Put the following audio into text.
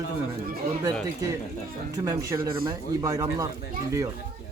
Efendim. Gurbetteki tüm hemşerilerime iyi bayramlar diliyorum.